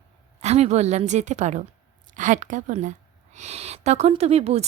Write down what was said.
আমি বললাম, যেতে পারো, আটকাবো না। তখন তুমি বুঝ।